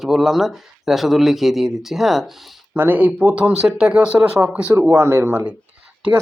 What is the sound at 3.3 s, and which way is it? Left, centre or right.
Speech, centre.